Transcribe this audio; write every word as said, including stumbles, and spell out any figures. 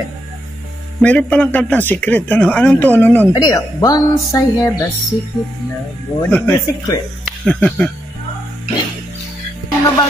Meron palang kantang Secret. Ano? Anong tono nun? Ano yun? Once I have a secret love. What is the secret? Mga.